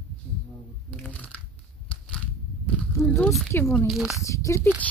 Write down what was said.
Доски вон есть, кирпичи.